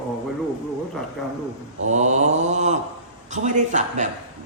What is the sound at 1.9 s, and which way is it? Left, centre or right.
Mantra, centre.